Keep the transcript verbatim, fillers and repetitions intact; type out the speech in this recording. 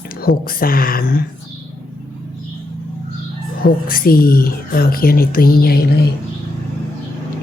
หกสาม หกสี่เอาเขียนให้ตัวใหญ่ๆเลย